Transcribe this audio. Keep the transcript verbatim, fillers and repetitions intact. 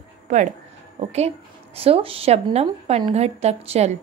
पड़. ओके, सो शबनम पनघट तक चल.